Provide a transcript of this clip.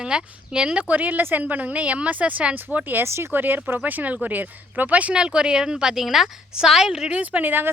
எந்த கொரியரில் send பண்ணுவீங்கன்னா MSS transport, ST courier, professional courier. Professional கொரியர்னு பார்த்தீங்கன்னா soil reduce பண்ணி தாங்க.